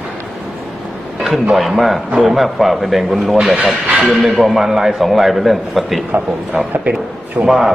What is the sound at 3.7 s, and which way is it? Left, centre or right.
Speech, centre.